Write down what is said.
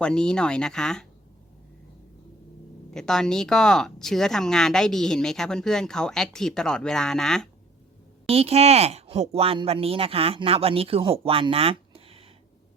กว่านี้หน่อยนะคะ แต่ตอนนี้ก็เชื้อทำงานได้ดีเห็นไหมคะเพื่อนๆเขา active ตลอดเวลานะ นี้แค่ 6 วันวันนี้นะคะนับวันนี้คือ 6 วันนะ